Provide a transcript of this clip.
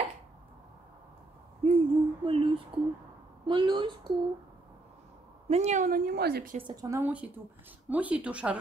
Maluśku, maluśku. No nie, ona nie może przestać, ona musi tu szarżować.